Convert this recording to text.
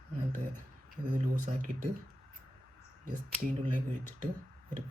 എന്നിട്ട് ഇത് ലൂസാക്കിയിട്ട് ജസ്റ്റ് ഇതിന്റെ ഉള്ളിലേക്ക് വെച്ചിട്ട് ഒരു